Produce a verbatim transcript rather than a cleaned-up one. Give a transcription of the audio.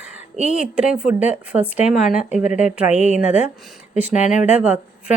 ഈ ഇത്രയും food first ടൈമാണ് ഇവരുടെ ട്രൈ ചെയ്യുന്നത്. വിഷ്ണുവിനെ ഇവിടെ വർക്ക് ഫ്രം.